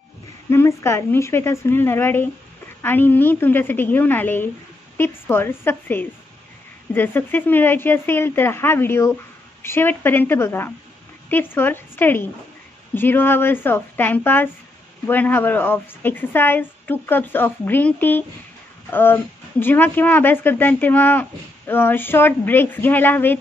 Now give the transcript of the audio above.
नमस्कार, मी श्वेता सुनील नरवाडे आणि मी तुमच्यासाठी घेऊन आले tips for success. जर सक्सेस मिळवायची असेल तर हा व्हिडिओ शेवटपर्यंत बघा. Tips for study: 0 hours of timepass, 1 hour of exercise, 2 cups of green tea. जेव्हा केव्हा अभ्यास करता तेव्हा शॉर्ट ब्रेक्स घ्यायला हवेत.